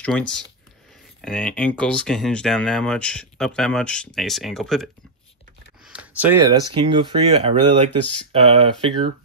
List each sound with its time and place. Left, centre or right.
0.0 s speech: centre
5.9 s speech: centre